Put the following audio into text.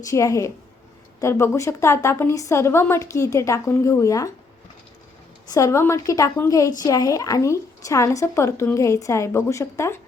आहे. तर बघू शकता, आता आपण ही सर्व मटकी इथे टाकून घेऊया. सर्व मटकी टाकून घ्यायची आहे आणि छान असं परतून घ्यायचं आहे. बघू शकता.